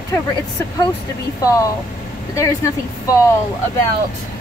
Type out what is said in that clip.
October, it's supposed to be fall, but there is nothing fall about.